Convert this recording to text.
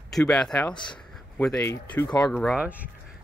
Two bath house with a two-car garage.